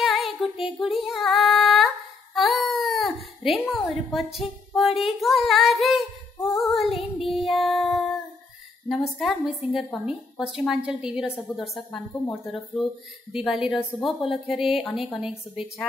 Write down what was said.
ଆଏ ଗୁଟେ ଗୁଡ଼ିଆ, ରେ ମୋର୍ ପଛେ ପଡ଼ିଗଲା ରେ ହୋଲ୍ ଇଣ୍ଡିଆ। ନମସ୍କାର, ମୁଇଁ ସିଙ୍ଗର ପମି। ପଶ୍ଚିମାଞ୍ଚଳ ଟିଭିର ସବୁ ଦର୍ଶକମାନଙ୍କୁ ମୋର୍ ତରଫରୁ ଦିୱାଲୀର ଶୁଭ ଉପଲକ୍ଷରେ ଅନେକ ଅନେକ ଶୁଭେଚ୍ଛା।